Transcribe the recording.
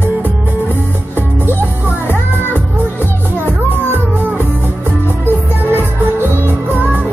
І корову, і жирову, і сонечко, і.